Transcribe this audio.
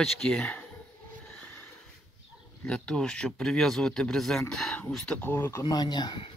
Для того, щоб прив'язувати брезент ось такого виконання.